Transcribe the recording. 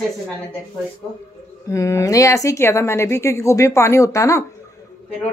जैसे मैंने देखो इसको। नहीं ऐसे ही किया था मैंने भी, क्योंकि गोभी में पानी होता है ना। फिर।